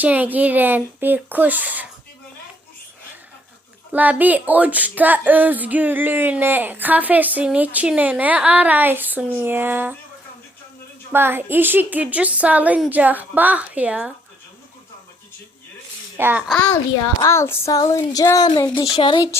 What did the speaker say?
İçine giren bir kuş. La bir uçta özgürlüğüne, kafesin içine ne araysın ya? Bak işi gücü salıncak bak ya. Ya al ya al salıncağını dışarı.